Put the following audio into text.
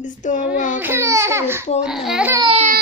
Gusto hawakan ng cellphone, ah.